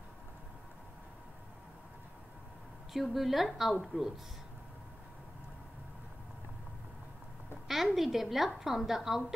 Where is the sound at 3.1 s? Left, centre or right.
Centre.